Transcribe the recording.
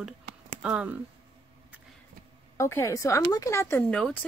Okay, so I'm looking at the notes.